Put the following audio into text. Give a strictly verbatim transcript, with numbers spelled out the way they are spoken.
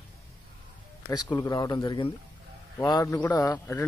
High స్కూల్కి రావడం జరిగింది. వారిని కూడా.